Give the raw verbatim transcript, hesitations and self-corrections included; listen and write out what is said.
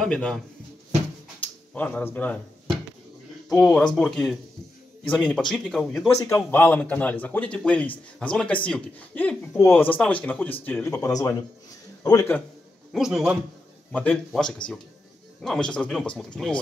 Беда. Ладно, разбираем. По разборке и замене подшипников, видосиков валом на канале. Заходите в плейлист газонокосилки и по заставочке находите либо по названию ролика нужную вам модель вашей косилки. Ну а мы сейчас разберем, посмотрим, что ну,